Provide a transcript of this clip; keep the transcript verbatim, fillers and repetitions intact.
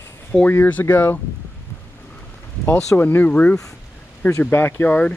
Four years ago. Also a new roof. Here's your backyard.